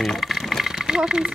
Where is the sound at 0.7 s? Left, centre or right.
Centre.